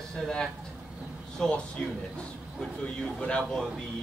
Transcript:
Select source units, which will use whatever the